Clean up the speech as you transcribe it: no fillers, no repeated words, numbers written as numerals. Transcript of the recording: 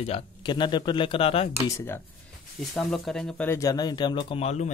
कितना डेप्टर लेकर आ रहा है 20,000। इसका हम लोग करेंगे पहले जर्नल एंट्री। हम लोग को मालूम है।